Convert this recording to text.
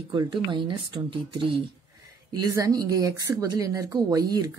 Equal to minus 23. Listen, இங்க எக்ஸுக்கு பதில் என்ன இருக்கு? ஒய் இருக்கு.